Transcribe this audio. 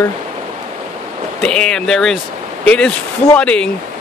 Damn, it is flooding.